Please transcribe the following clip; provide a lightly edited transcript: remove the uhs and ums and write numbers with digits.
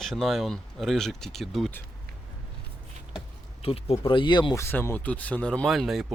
Починає он рижик тільки дуть. Тут по проєму всьому, тут все нормально і по